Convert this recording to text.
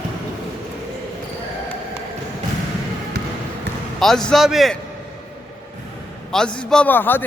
Aziz abi. Aziz Baba hadi.